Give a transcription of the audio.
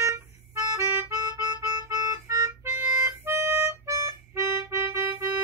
(no speech)